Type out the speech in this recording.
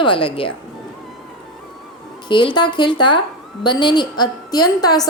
લાગ્યા. ખેલતા ખેલતા બંનેની અત્યંત આશા.